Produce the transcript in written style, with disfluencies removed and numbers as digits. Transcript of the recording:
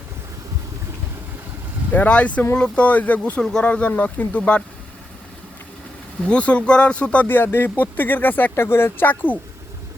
এরা আইছে মূলত এই যে গোসল করার জন্য, কিন্তু বাট গোসল করার সুতা দিয়া দেখি প্রত্যেকের কাছে একটা করে চাকু।